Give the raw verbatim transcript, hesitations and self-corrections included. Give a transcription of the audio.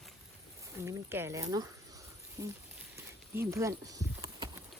อันนี้มันแก่แล้วเนาะอืมนี่เพื่อน